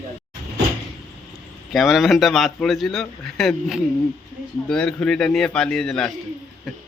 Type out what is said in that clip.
ক্যামেরাম্যানটা বাদ পড়েছিল, দইয়ের খুলিটা নিয়ে পালিয়েছে লাস্টে।